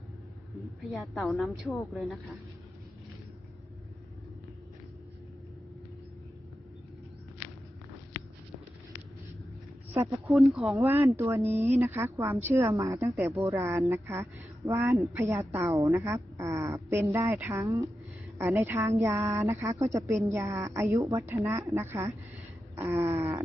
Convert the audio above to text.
พญาเต่านำโชคเลยนะคะ สรรพคุณของว่านตัวนี้นะคะ ความเชื่อมาตั้งแต่โบราณนะคะ ว่านพญาเต่านะคะ เป็นได้ทั้ง ในทางยานะคะ ก็จะเป็นยาอายุวัฒนะนะคะ